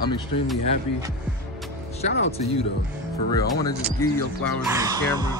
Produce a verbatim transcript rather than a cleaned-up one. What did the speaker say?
I'm extremely happy. Shout out to you though, for real. I wanna just give you your flowers on the camera.